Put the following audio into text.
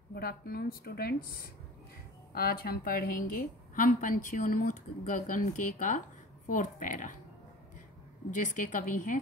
Good afternoon students. आज हम पढ़ेंगे हम पंछी उन्मुक्त गगन के का फोर्थ पैरा, जिसके कवि हैं।